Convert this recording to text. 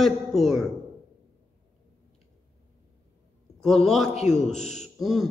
Vai pôr, coloque-os um.